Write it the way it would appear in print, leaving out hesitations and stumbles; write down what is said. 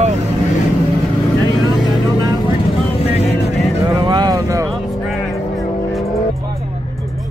Tell them I don't know.